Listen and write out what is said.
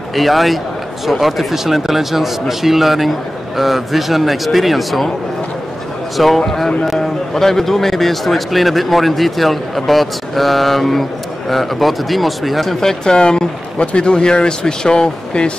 AI, so artificial intelligence, machine learning, vision, experience. So what I will do maybe is to explain a bit more in detail about the demos we have. In fact, what we do here is we showcase